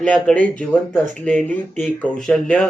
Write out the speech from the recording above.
आपल्याकडे जिवंत असलेली ती कौशल्य.